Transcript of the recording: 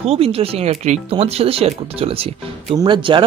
খুব ইন্টারেস্টিং একটা ট্রিক তোমাদের সাথে শেয়ার করতে চলেছি। তোমরা যারা